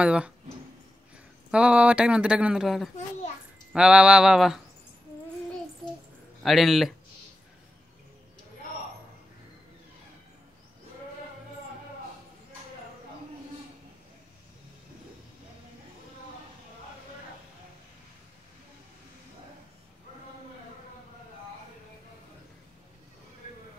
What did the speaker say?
வா வா வா வா, டக்குனு வந்து, டக்குனு வந்துட்டு வா வா வா வா வா வா, அப்படியே நில்லு.